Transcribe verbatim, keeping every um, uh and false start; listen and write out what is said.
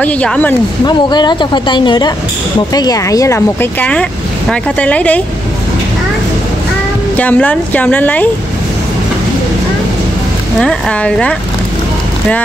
Ở vô giỏ mình mới mua cái đó cho khoai tây nữa đó. Một cái gà với là một cái cá. Rồi khoai tây lấy đi. Chòm lên, chòm lên lấy. Đó, ờ đó. Rồi.